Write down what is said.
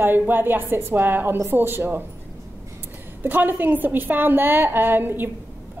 Where the assets were on the foreshore. The kind of things that we found there, you